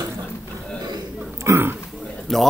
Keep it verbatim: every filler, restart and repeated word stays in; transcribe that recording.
Nå.